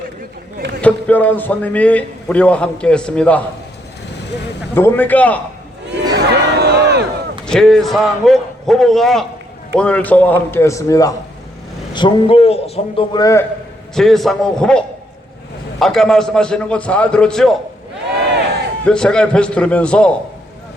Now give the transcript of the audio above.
특별한 손님이 우리와 함께 했습니다. 누굽니까? 최상욱 후보가 오늘 저와 함께 했습니다. 중구 성동을의 최상욱 후보. 아까 말씀하시는 거 잘 들었죠? 근데 제가 옆에서 들으면서